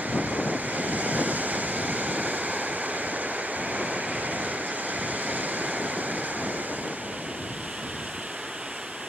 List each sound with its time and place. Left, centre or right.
0.1 s waves: right